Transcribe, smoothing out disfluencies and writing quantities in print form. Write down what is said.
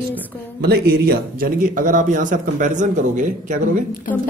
मतलब एरिया, यानी कि अगर आप यहां से आप कंपैरिजन करोगे, क्या करोगे?